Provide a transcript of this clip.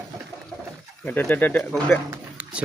Ada, ada, ada, ada, udah.